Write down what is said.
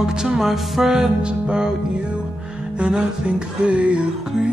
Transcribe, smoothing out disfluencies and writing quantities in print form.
Talk to my friends about you, and I think they agree.